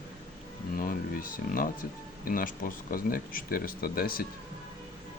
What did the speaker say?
0,18 і наш показник 410.